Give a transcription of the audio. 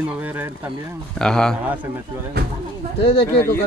Vino a ver él también. Ajá. Ajá, se metió adentro. ¿Ustedes de qué?